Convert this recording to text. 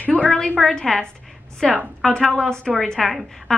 Too early for a test, so I'll tell a little story time.